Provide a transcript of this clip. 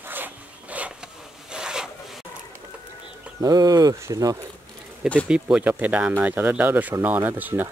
Nó cái thứ pip bộ cho pedal này cho nó đỡ được số nó nữa thì nó.